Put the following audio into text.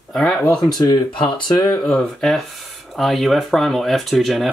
Alright, welcome to part 2 of FRU F Prime or F2 Gen F.